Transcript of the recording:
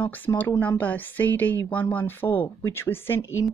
Model number CD114, which was sent in